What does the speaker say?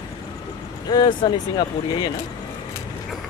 Shani Singapore यही है ना।